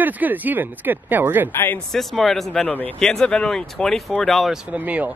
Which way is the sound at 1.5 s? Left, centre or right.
Left.